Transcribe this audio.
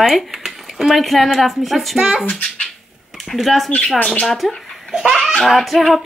Und mein Kleiner darf mich jetzt schminken. Du darfst mich fragen. Warte. Warte, hopp.